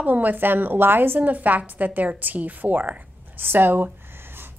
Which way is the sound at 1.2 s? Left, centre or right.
Right.